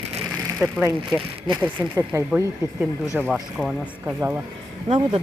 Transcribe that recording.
Тепленьке, метр 75, бо їй під тим дуже важко, вона сказала. Народу.